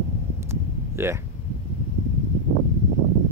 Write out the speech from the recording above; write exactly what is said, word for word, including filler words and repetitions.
Yeah.